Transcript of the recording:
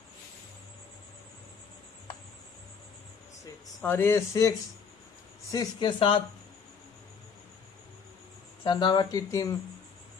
और ये 6 के साथ चंदावा की टीम।